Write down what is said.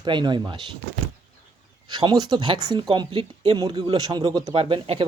প্রায় 9 মাস। সমস্ত vaccine complete এ মুরগিগুলো সংগ্রহ করতে পারবেন একেবারে।